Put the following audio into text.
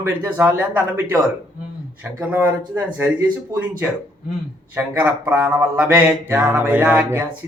పెడితే చాలులే అని దండం పెట్టేవారు. శంకర్ల వారు వచ్చి దాన్ని సరిచేసి పూజించారు. శంకర ప్రాణవల్లభే జ్ఞాన వైరాగ్య.